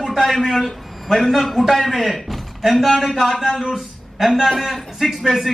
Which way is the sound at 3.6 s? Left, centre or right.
Centre.